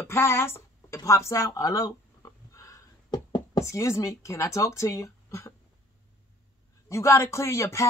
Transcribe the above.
Past, it pops out. Hello? Excuse me, can I talk to you? You got to clear your past.